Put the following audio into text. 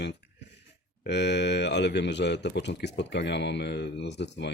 Ale wiemy, że te początki spotkania mamy no, zdecydowanie.